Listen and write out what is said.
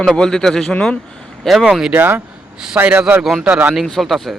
আমরা বল দিতেছি শুনুন, এবং এটা 4000 ঘন্টা রানিং চলতেছে।